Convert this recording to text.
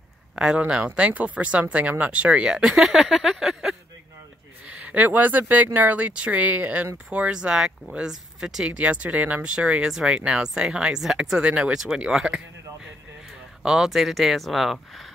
I don't know. Thankful for something. I'm not sure yet. It was a big gnarly tree, and poor Zach was fatigued yesterday, and I'm sure he is right now. Say hi, Zach, so they know which one you are. All day today as well.